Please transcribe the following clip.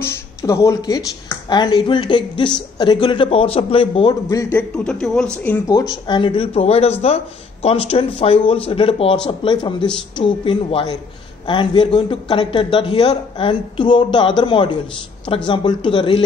To the whole kit, and it will take this regulator power supply board will take 230 volts inputs, and it will provide us the constant 5 volts regulated power supply from this 2-pin wire, and we are going to connect that here and throughout the other modules, for example to the relay.